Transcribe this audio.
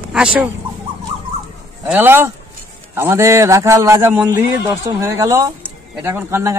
আসো। হয়ে গেল আমাদের রাখাল রাজা মন্দির দর্শন হয়ে গেল। এটা এখন কান্না।